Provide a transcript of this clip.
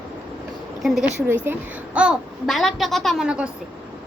এখান থেকে শুরু হয়েছে। ও ভালো একটা কথা মনে করছে।